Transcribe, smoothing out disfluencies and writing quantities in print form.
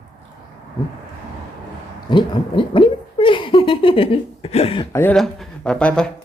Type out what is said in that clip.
อันนี้อันนี้มานี่ อันนี้เดี๋ยวไปไปไป